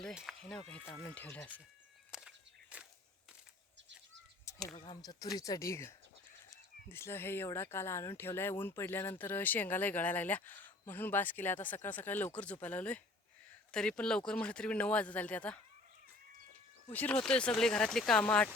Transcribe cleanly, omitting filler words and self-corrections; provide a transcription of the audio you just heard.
हे ना काही आणून ठेवलं असं. हे बघा, आमचा तुरीचा ढीग दिसलं. हे एवढा काल आणून ठेवलाय. ऊन पडल्यानंतर शेंगाला गळायला लागल्या म्हणून बास केल्या. आता सकाळ सकाळी लवकर झोपायला लागलोय, तरी पण लवकर म्हटलं तरी 9 वाजत आले. ते आता उशीर होतोय, सगळी घरातली कामं आठ.